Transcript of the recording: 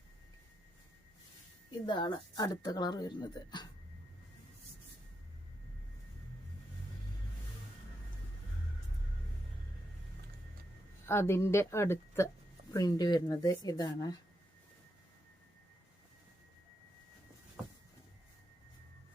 ഇതാണ് അടുത്ത കളർ വരുന്നത്. അതിന്റെ അടുത്ത പ്രിന്റ് വരുന്നത് ഇതാണ്.